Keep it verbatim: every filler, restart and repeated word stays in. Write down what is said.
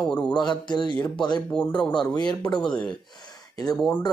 ஒரு உலகத்தில் இருப்பதைப் போன்ற உணர்வு ஏற்படுவது. இது போன்ற.